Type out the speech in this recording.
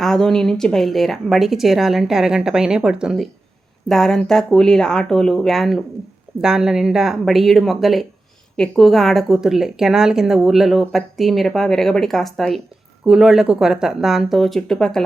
ఆదోని నుంచి బయలుదేరా. బడికి చేరాలంటే అరగంట పైనే పడుతుంది. దారంతా కూలీల ఆటోలు, వ్యాన్లు. దాన్ల నిండా బడిఈడు మొగ్గలే. ఎక్కువగా ఆడకూతుర్లే. కెనాల్ కింద ఊర్లలో పత్తి, మిరప విరగబడి కాస్తాయి. కూలోళ్లకు కొరత. దాంతో చుట్టుపక్కల.